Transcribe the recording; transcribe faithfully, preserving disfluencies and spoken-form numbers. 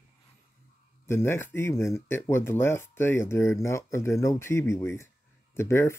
The next evening, it was the last day of their no, of their no T V week. The Bear